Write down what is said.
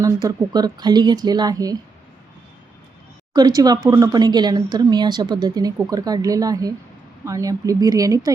नंतर कुकर खाली घेतलेला आहे. कुकरची वाफ पूर्णपणे गेल्यानंतर मी अशा पद्धतीने कुकर काढलेला आहे आणि आपली बिर्याणी तयार.